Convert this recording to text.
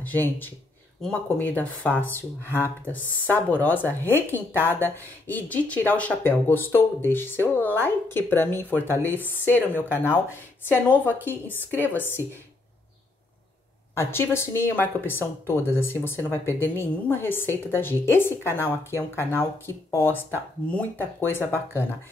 Gente, uma comida fácil, rápida, saborosa, requintada e de tirar o chapéu. Gostou? Deixe seu like para mim fortalecer o meu canal. Se é novo aqui, inscreva-se. Ativa o sininho, marca a opção todas, assim você não vai perder nenhuma receita da Gi. Esse canal aqui é um canal que posta muita coisa bacana.